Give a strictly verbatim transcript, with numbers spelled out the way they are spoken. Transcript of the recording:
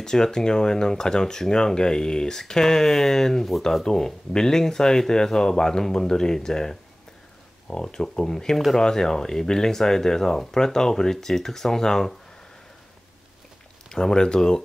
Bridge 같은 경우에는 가장 중요한 게 이 스캔보다도 milling side에서 많은 분들이 이제 어 조금 힘들어 하세요. 이 milling side에서 Prettau bridge 특성상 아무래도.